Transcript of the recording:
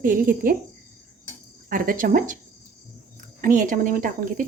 तेल घेते अर्धा चम्मच आणि याच्यामध्ये मी टाकून घेते.